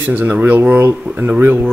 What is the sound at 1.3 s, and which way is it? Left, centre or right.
Speech, right.